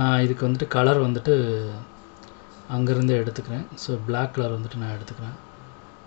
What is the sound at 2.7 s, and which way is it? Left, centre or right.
Speech, centre.